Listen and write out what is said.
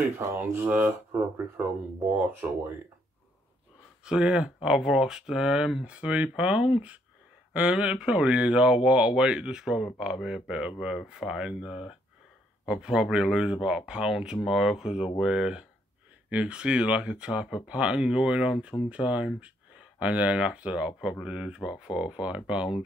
3 pounds there, probably from water weight. So yeah, I've lost 3 pounds. It probably is all water weight, just probably about a bit of fat in there. I'll probably lose about a pound tomorrow because of where you can see like a type of pattern going on sometimes. And then after that, I'll probably lose about 4 or 5 pounds.